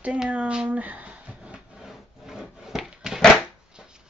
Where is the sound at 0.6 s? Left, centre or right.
Right.